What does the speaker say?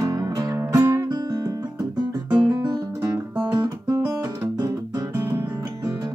(no speech)